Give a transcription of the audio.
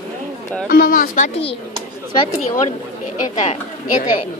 Так. А мама, смотри, смотри, вот это.